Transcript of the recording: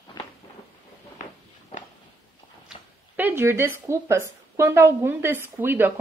Pedir desculpas quando algum descuido.